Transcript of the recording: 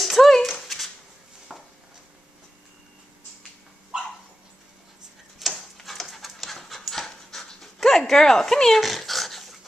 Toy. Good girl. Come here.